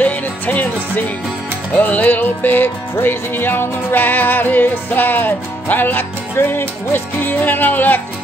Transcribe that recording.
State of Tennessee. A little bit crazy on the rowdy side. I like to drink whiskey and I like to